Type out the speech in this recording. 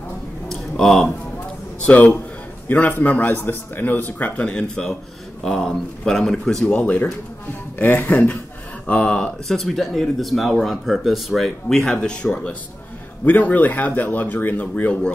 So you don't have to memorize this. I know there's a crap ton of info, but I'm going to quiz you all later. And since we detonated this malware on purpose, right, we have this short list. We don't really have that luxury in the real world.